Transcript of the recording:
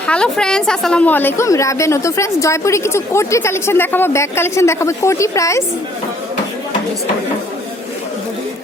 Hello friends, আসসালামু আলাইকুম। রাবেয়া নতুন ফ্রেন্ডস, জয়পুরি কিছু কোটি কালেকশন দেখাবো, ব্যাগ কালেকশন দেখাবো। কোটি প্রাইস?